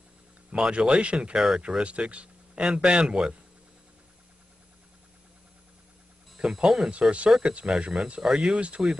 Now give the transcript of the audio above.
modulation characteristics, and bandwidth. Components or circuits measurements are used to